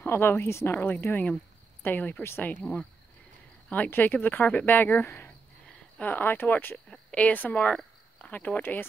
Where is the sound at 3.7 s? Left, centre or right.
Left.